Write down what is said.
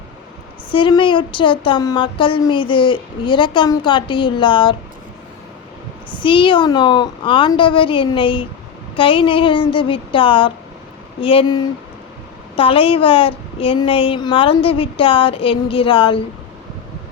சிறுமையுற்ற தம் மக்கள் மீது இரக்கம் காட்டியுள்ளார். சீயோனோ, ஆண்டவர் என்னைக் கைநெகிழ்ந்து விட்டார், என் தலைவர் என்னை மறந்துவிட்டார் என்கிறாள்.